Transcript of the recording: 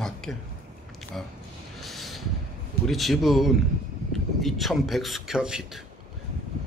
할게. 우리 집은 2100 square feet.